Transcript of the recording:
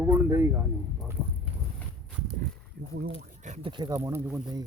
요거는 냉이가 아니야. 봐봐. 요거 잔뜩 해가면은 요건 냉이.